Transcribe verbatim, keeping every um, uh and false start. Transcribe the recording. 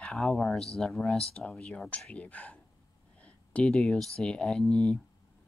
How was the rest of your trip? Did you see any?